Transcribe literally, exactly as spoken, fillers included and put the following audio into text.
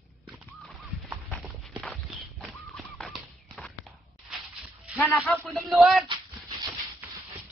นั่นนะครับคุณตำรวจ